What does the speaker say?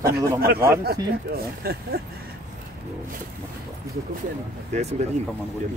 Kann man sie nochmal gerade ziehen. Ja. So, das machen wir. Wieso kommt der nicht? Der ist in Berlin. Kann man ruhig.